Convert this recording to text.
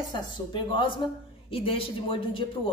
Essa super gosma e deixa de molho de um dia para o outro.